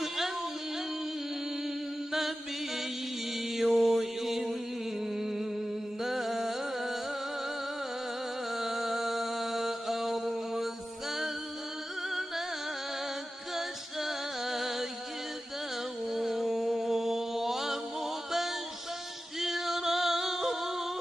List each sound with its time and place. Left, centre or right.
2.1 s music: centre
3.3 s mantra: centre
5.0 s a sound: centre
6.0 s music: centre
8.5 s music: centre
13.6 s music: centre
16.1 s mantra: centre
19.4 s music: centre